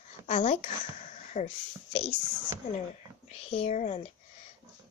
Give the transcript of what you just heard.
I like her face and her hair and.